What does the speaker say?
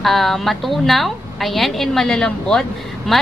Matunaw, ayan, and malalambot.